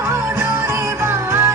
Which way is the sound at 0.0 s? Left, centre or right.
Right.